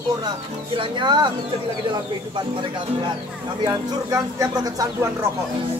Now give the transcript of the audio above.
Kiranya terjadi lagi dalam kehidupan mereka Tuhan. Kami hancurkan setiap roh kecanduan rokok.